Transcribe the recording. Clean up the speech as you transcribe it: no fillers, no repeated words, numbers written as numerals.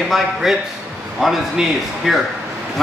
My grip's on his knees here. And